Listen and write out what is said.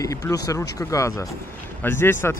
И плюс ручка газа. А здесь, соответственно,